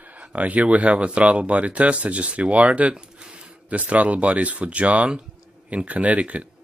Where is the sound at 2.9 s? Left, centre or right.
Right.